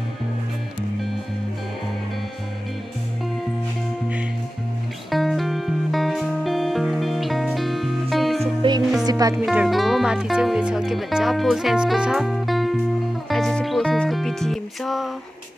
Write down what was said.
सबै इङ्ग्लिस डिपार्टमेन्टहरूको हो। माथि चाहिँ उयो छ, के भन्छ, पोल साइन्सको छ। आज चाहिँ पोल साइन्सको पिटिएम छ।